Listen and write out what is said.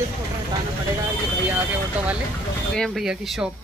हटाना पड़ेगा, ये भैया आ गए ऑटो वाले, गए हैं भैया की शॉप।